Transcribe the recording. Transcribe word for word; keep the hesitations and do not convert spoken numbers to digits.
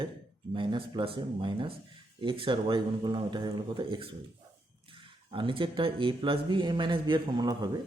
Minus প্লাসে minus x আর Y গুণ করলাম, এটা হয়ে গেলো কত? X Y. আর নিচেরটা a plus b, a minus b এর ফর্মুলা হবে।